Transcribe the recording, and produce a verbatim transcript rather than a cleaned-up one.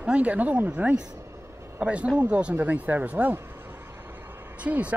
Now you can get another one underneath. I bet there's another one goes underneath there as well. Jeez.